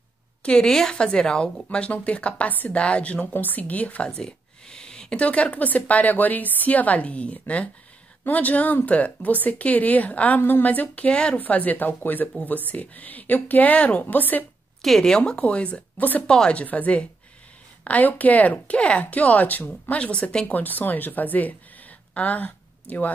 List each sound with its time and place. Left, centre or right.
0.4 s speech: centre
2.5 s a woman's voice: left
2.8 s a woman's voice: left
4.2 s a sound: centre
5.2 s a woman's voice: left
14.8 s speech: centre; by 16.3 s left
16.3 s speech: centre
16.6 s a woman's voice: left
19.9 s speech: left
20.4 s a woman's voice: left